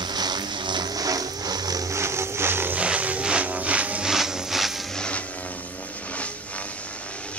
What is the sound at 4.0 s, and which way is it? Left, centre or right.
Wood, centre.